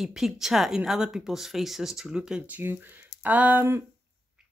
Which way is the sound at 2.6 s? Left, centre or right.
Right.